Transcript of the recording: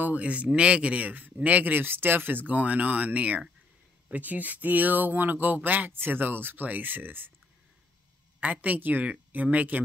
It's negative. Negative stuff is going on there. But you still want to go back to those places. I think you're making